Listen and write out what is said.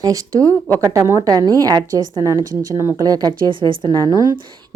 Next ఒక టమోటాని add చేస్తున్నాను, చిన్న చిన్న ముక్కలుగా కట్ చేసి వేస్తున్నాను.